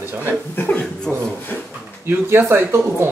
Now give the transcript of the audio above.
でしょうね。そうそう。有機野菜とウコン。